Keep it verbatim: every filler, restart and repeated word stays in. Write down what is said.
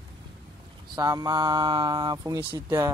sama fungisida.